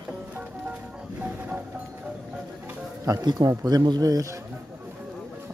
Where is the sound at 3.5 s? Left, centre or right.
Right.